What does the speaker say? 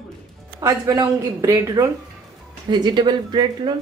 आज बनाऊंगी bread roll, vegetable bread roll.